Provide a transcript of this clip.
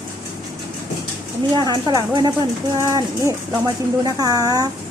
มีอาหารฝรั่งด้วยนะเพื่อนๆ นี่ลองมาชิมดูนะคะ